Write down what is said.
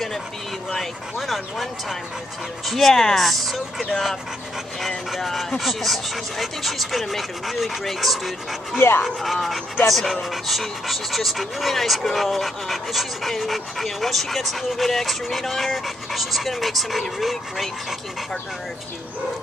Going to be like one-on-one time with you, and she's going to soak it up. And I think she's going to make a really great student. Yeah, definitely. So she's just a really nice girl, and you know, once she gets a little bit of extra meat on her, she's going to make somebody a really great hiking partner if you.